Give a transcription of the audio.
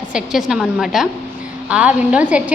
Set చేసినాం అనమాట. ఆ విండోని సెట్.